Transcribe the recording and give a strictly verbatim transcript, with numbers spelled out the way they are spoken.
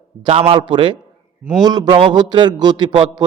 জামালপুরে মূল ব্রহ্মপুত্রের গতিপথ।